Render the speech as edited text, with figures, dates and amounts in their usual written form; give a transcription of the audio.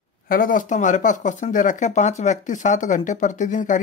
Hello दोस्तों, हमारे पास question दे रखे हैं, 5 व्यक्ति 7 घंटे प्रतिदिन कार्य।